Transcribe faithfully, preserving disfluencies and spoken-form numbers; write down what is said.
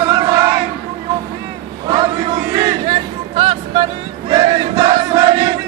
Do you feel? What do you feel? Where your tax money? Where your tax money?